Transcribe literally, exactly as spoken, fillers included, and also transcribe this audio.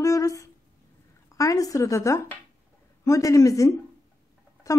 Oluyoruz. Aynı sırada da modelimizin tam